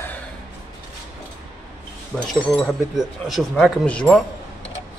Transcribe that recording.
شوفوا، حبيت نشوف معاكم ال joint.